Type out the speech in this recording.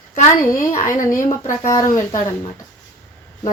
కానీ ఆయన నియమ ప్రకారం వెళ్తాడనమాట.